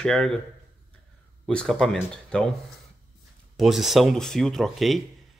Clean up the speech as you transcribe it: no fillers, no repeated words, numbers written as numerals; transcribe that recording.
Enxerga o escapamento. Então, posição do filtro ok.